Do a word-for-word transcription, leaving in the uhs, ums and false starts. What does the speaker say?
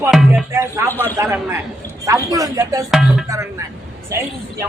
சாப்பாடு கேட்டேன் சாப்பாடு தரேன், சம்பளம் கேட்டேன் சம்பளம் தரேன். சைனீஸ்.